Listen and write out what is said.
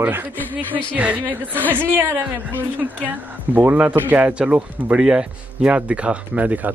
मेरे को तो इतनी खुशी हो रही, मेरे को समझ नहीं आ रहा मैं बोलूं क्या। बोलना तो क्या है, चलो बढ़िया है। यहाँ दिखा, मैं दिखाता।